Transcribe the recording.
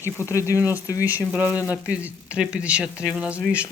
По 3,98 брали, на 3,53 в нас вийшло.